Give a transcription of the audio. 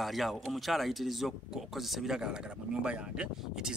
Ali awo omukyala ayitiriza okukozesa ebiragalalagala mu nyumba yange. It is.